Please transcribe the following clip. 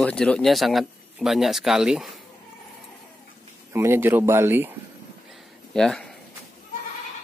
Jeruknya sangat banyak sekali. Namanya jeruk Bali ya.